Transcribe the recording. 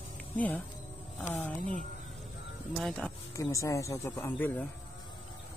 Ini ya. Ini lumayan. Oke, misalnya saya coba ambil ya.